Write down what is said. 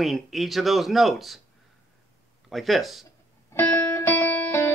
Each of those notes, like this.